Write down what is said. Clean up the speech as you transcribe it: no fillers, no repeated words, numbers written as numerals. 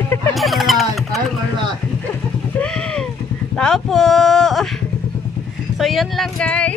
I'm alright. I'm alright. Tao po. So, yun lang guys.